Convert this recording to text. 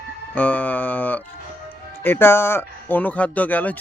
এটা অনুখাদ্য গেল।